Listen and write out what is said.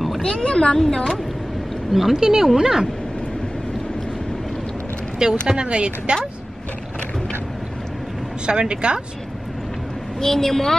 Tiene mom, no. Mom tiene una. ¿Te gustan las galletitas? ¿Saben ricas? Tiene mom.